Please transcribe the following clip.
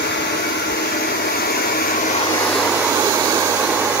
(no speech)